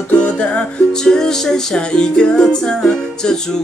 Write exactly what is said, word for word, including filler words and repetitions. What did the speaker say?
多大，只剩下一个他，遮住。